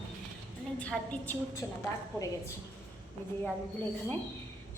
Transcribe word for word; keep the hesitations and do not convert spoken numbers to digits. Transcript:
অনেক ঝাড় দিচ্ছি, উঠছে না, দাগ পড়ে গেছে। এই যে আলুগুলো এখানে।